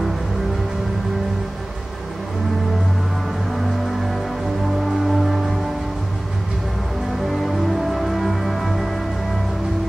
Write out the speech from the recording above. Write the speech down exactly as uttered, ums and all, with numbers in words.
(no speech)